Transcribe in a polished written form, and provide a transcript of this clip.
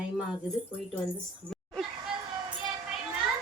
Time ஆகுது, போயிட்டு வந்து.